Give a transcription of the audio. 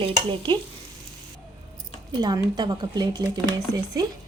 ప్లేట్లోకి ఇలా అంతా ఒక ప్లేట్లోకి వేసేసి.